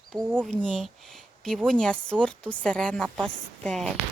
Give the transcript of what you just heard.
Повні півонія сорту Сирена Пастель.